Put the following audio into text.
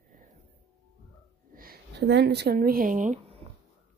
So then it's going to be hanging.